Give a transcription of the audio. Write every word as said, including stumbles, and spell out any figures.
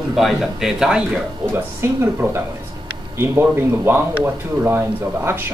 By the desire of a single protagonist, involving one or two lines of action.